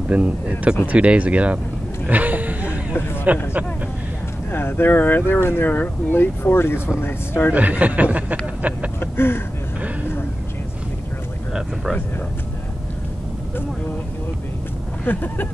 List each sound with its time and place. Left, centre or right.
0.1 s speech: right
2.0 s a sound: right
3.3 s speech: right
4.5 s speech: left
7.5 s speech: right
9.0 s a sound: left
15.1 s speech: left